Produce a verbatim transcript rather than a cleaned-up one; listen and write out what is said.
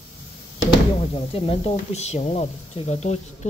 全钉回去了，这门都不行了，这个都都。